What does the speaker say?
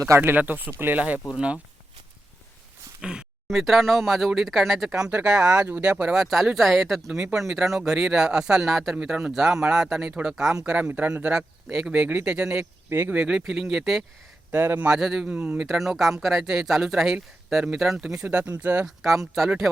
काढलेला तो सुकलेला आहे पूर्ण. मित्रांनो, माझं उडीद काढण्याचं काम तर काय आज उद्या परवा चालूच आहे. तर तुम्ही पण मित्रांनो घरी असाल ना, तर मित्रांनो जा मळात आणि थोडं काम करा मित्रांनो. जरा एक वेगळी त्याच्याने एक एक वेगळी फिलिंग येते. तर माझं जे मित्रांनो काम करायचं हे चालूच राहील. तर मित्रांनो, तुम्हीसुद्धा तुमचं काम चालू ठेवा.